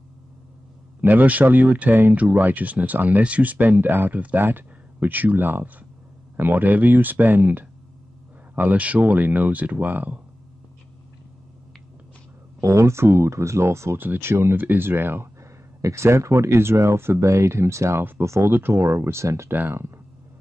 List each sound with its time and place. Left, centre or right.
1.0 s speech: right
12.5 s speech: right
13.9 s speech: right
15.8 s speech: right
17.2 s speech: right
19.5 s speech: right